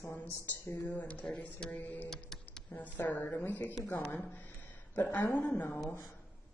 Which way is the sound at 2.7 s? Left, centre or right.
Left.